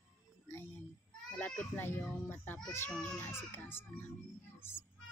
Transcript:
Ayan. Malapit na yung matapos yung inaasikaso namin, guys.